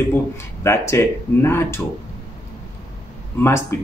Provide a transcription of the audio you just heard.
That NATO must be